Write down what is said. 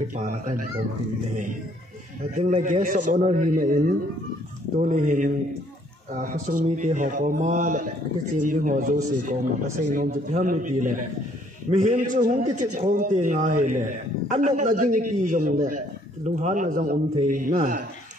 Kipana kahin phong kit in ahi. Ating le guest of honor hina in, tuni hin khosung mite ho koma le, kichem ding ho jouse koma kasei nom chu ipi ham itile, mihem chu hung kichep khom teng ahile, anopna ding iti jongle, lunghanna jong um thei na.